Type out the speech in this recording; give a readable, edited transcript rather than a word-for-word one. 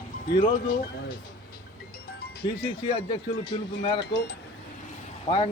ఈరోజు పిసిసి అధ్యక్షులు పిలుపు మేరకు.